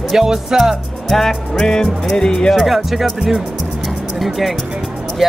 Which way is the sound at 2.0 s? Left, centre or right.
Centre.